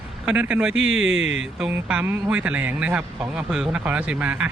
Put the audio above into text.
ก็นัดกันไว้ที่ตรงปั๊มห้วยแถลงนะครับ ของอำเภอนครราชสีมาอ่ะ